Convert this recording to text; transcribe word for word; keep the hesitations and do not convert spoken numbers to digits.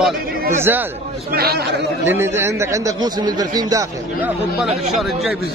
في الزالة، لأن عندك عندك موسم البرسيم داخل. لا خد بالك الشهر الجاي.